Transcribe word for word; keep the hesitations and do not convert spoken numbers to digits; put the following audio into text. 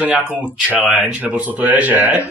Nějakou challenge, nebo co to je, že?